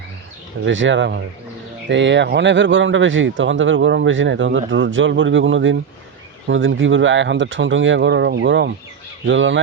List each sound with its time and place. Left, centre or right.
0.6 s speech: right